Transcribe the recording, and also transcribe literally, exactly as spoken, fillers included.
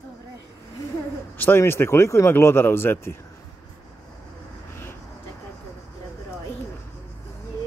Šta vi mislite, koliko ima glodara u Zeti? Čekajte da prebrojim.